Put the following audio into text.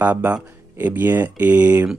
Ebyen, e.